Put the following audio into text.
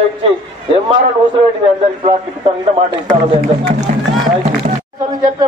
ఇచ్చి ఎంఆర్ఎల్ ఊసరబెట్టి మీ అందరికి ప్లాట్లు ఇస్తానంటే మాట ఇస్తాను మీ అందరికి. Thank you. చెప్పే.